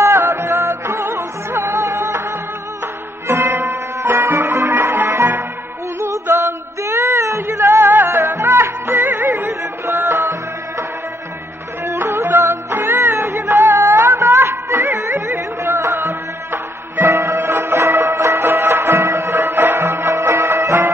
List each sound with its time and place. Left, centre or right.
0.0 s music: right
3.3 s music: right
4.5 s music: right
5.9 s music: right
11.8 s music: right
18.4 s music: right
19.3 s music: right